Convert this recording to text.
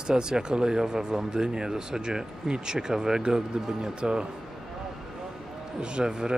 Stacja kolejowa w Londynie, w zasadzie nic ciekawego, gdyby nie to, że w